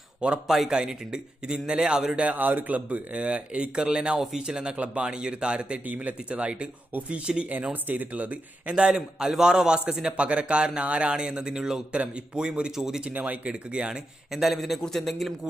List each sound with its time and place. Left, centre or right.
0.2 s a man's voice: right
2.2 s a man's voice: right; by 4.7 s centre
4.7 s speech: right
5.0 s speech: centre
7.7 s speech: right
8.7 s a man's voice: centre
13.1 s speech: right
13.5 s speech: centre
14.3 s speech: centre